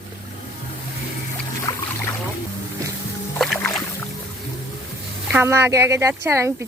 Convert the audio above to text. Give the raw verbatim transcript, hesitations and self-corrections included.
ঠামা আগে আগে যাচ্ছে আর আমি।